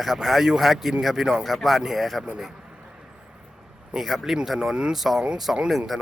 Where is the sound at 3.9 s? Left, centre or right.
Centre.